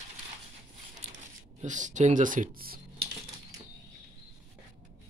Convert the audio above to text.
Just change the seats.